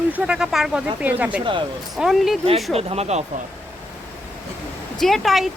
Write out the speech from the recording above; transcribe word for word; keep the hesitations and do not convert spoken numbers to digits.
দুইশো টাকা পার গজে পেয়ে যাবেন। অনলি দুইশো। ধামাকা অফার। যেটা।